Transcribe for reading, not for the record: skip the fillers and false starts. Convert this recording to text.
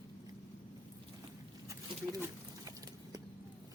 Biru.